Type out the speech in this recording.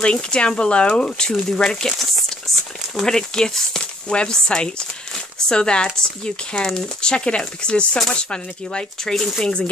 Link down below to the RedditGifts website so that you can check it out, because it is so much fun. And if you like trading things and